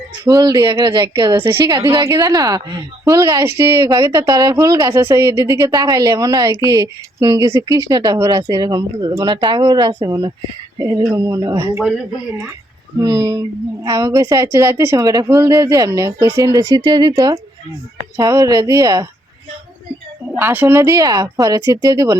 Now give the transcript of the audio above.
ফুল দিয়ে একটা জায়গা আছে শিখা দিবা কি জানো, ফুল গাছটি কয়ে তো তারা ফুল গাছ আছে, এদিকে তাকাইলে মনে হয় কি কোন কিছু কৃষ্ণ ঠাকুর আছে এরকম, মানে ঠাকুর আছে মনে হয়, এরকম মনে হয়। আমি কইছি আচ্ছা যাইতে সময় একটা ফুল দিয়ে দিই, এমনি কইছি এমনি ছিটিয়ে দিত ঠাকুরে দিয়া আসনে দিয়া পরে ছিটিয়ে দিব।